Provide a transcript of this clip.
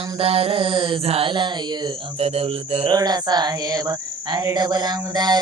आमदार झालाय आमचा दौलत दरोडा साहेब. अरे डबल आमदार.